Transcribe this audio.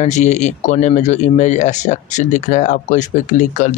Friends ये कोने में जो इमेज एसेट्स दिख रहा है आपको इस पर क्लिक कर।